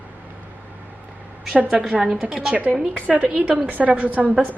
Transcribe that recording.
Przed zagrzaniem, taki ciepły mikser i do miksera wrzucam.